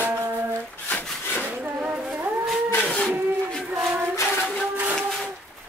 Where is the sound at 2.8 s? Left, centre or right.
Centre.